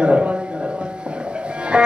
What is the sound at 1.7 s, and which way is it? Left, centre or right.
Speech, right.